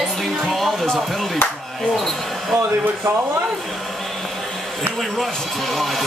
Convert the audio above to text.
Holding call. There's a penalty flag. Oh, they would call one? They only rushed.